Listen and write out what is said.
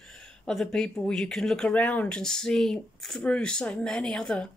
Other people you can look around and see through so many other.